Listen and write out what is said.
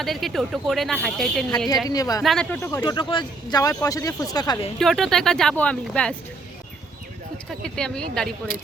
আমাদেরকে টোটো করে না হাঁটে হেঁটে নিয়ে যায়? হাঁটিয়ে হাঁটিয়ে নেবা। না না, টোটো করে। টোটো করে যাওয়ার পয়সা দিয়ে ফুচকা খাবে। টোটোতে একা যাবো আমি, ব্যাস। ফুচকা খেতে আমি দাঁড়িয়ে পড়েছি।